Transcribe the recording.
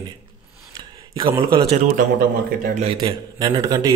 ఇక ములకల చెరువు tomato market యార్డ్లో అయితే నిన్నటికంటే.